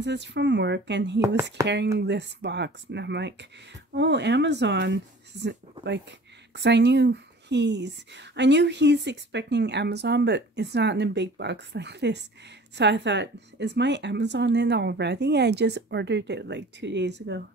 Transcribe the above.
This is from work, and he was carrying this box, and I'm like, oh, Amazon. Like, because I knew he's expecting Amazon, but it's not in a big box like this. So I thought, is my Amazon in already? I just ordered it like 2 days ago.